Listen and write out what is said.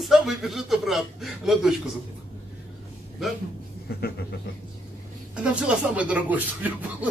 Самое бежит обратно. Она дочку забыла. Да? Она взяла самое дорогое, что у нее было.